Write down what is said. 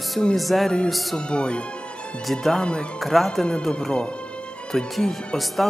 Всю мізерію з собою, дідами крадене добро. Тоді й остав.